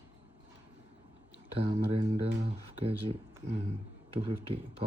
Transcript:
Tamarind half KG 250.